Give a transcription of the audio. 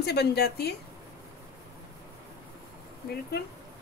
से बन जाती है बिल्कुल।